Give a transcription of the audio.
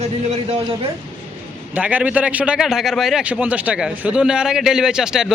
Delivery দেওয়া যাবে। ঢাকার ভিতরে 100 টাকা, ঢাকার বাইরে 150 টাকা। শুধু নেওয়ার আগে ডেলিভারি চার্জটা।